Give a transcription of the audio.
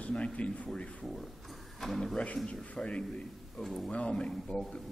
Is 1944, when the Russians are fighting the overwhelming bulk of